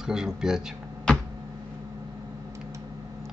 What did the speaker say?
Скажем, 5.